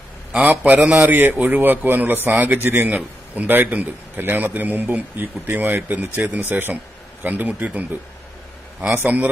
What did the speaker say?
ആ പരനാറിയെ ഒഴിവാക്കുവാനുള്ള സാഹചര്യങ്ങൾ ഉണ്ടായിട്ടുണ്ട്. കല്യാണത്തിന് മുമ്പും ഈ കുട്ടിയുമായിട്ട് നിശ്ചയത്തിന് ശേഷം കണ്ടുമുട്ടിയിട്ടുണ്ട്. ആ